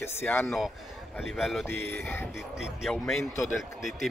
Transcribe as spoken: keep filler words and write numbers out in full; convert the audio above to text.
Che si hanno a livello di, di, di, di aumento del, dei tempi.